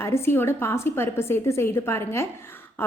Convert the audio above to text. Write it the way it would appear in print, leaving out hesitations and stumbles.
அரிசியோட பாசிப்பருப்பு சேர்த்து செய்து பாருங்கள்.